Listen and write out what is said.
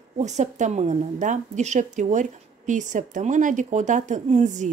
O săptămână, da? De 7 ori pe săptămână, adică o dată în zi.